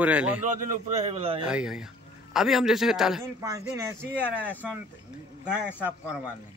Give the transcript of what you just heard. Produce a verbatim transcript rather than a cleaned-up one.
ପନ୍ଦର ଦିନ ଉପରେ ହେଇଗଲା। आइए आइए, अभी हम जैसे ताला दिन पाँच दिन ऐसी और ऐसन गाय साफ करवा।